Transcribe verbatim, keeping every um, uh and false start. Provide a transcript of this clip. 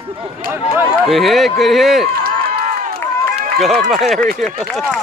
Good hit, good hit. Go, Mario.